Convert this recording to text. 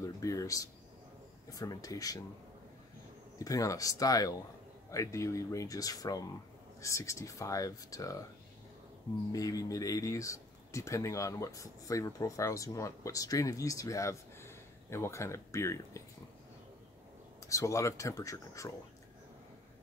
Other beers, fermentation, depending on the style, ideally ranges from 65 to maybe mid 80s, depending on what flavor profiles you want, what strain of yeast you have, and what kind of beer you're making. So a lot of temperature control.